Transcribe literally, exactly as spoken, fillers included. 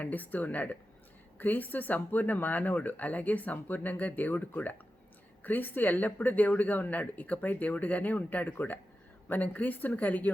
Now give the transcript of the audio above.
ఖండిస్తూ ఉన్నాడు. క్రీస్తు సంపూర్ణ మానవుడు, అలాగే సంపూర్ణంగా దేవుడు కూడా. క్రీస్తు ఎల్లప్పుడూ దేవుడిగా ఉన్నాడు, ఇకపై దేవుడిగానే ఉంటాడు కూడా. మనం క్రీస్తును కలిగి.